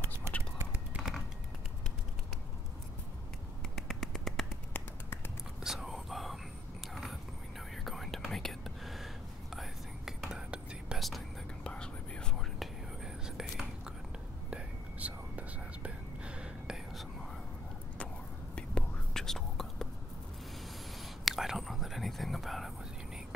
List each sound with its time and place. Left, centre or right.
0.9 s a sound: centre
3.7 s finger snapping: centre
4.7 s finger snapping: left
5.6 s whispering: centre
7.7 s whispering: centre
11.0 s whispering: centre
11.6 s whispering: centre
12.5 s whispering: centre
14.5 s whispering: centre
17.9 s whispering: centre
21.0 s whispering: centre